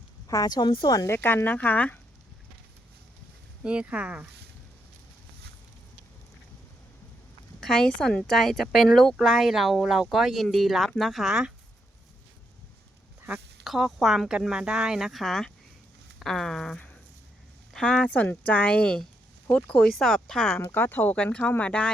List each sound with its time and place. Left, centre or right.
0.3 s speech: left
1.0 s speech: left
3.6 s speech: centre
7.6 s speech: centre
8.3 s speech: centre
13.7 s speech: centre
19.8 s speech: centre
20.7 s speech: left
21.6 s speech: centre